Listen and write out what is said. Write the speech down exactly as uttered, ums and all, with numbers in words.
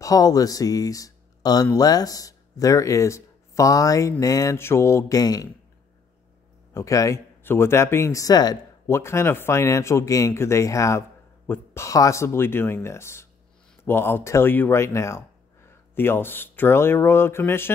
Policies unless there is financial gain. Okay? So with that being said, what kind of financial gain could they have with possibly doing this? Well, I'll tell you right now. The Australia Royal Commission.